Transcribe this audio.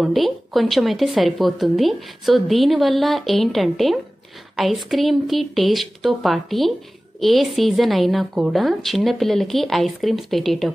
కొంచెం అయితే సరిపోతుంది. సో దీనివల్ల ఏంటంటే ఐస్ క్రీమ్కి టేస్ట్తో పాటు ఏ సీజన్ అయినా కూడా చిన్నపిల్లలకి ఐస్ క్రీమ్స్ పెట్టేటప్పుడు.